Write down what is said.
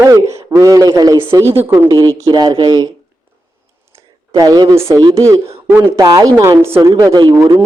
வேலைகளை செய்து கொண்டிருக்கிறார்கள். தயவு செய்து உன் தாய் நான் சொல்வதை ஒரு